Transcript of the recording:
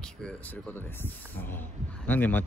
きくすることです。なんで。